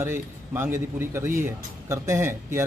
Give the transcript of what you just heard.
हमारे मांग यदि पूरी कर रही है, करते हैं।